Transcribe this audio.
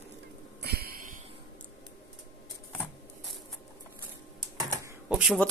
В общем, вот.